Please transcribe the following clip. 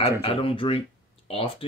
I don't drink often.